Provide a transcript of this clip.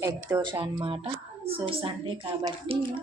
Egg dosa అన్నమాట. So Sunday కాబట్టి.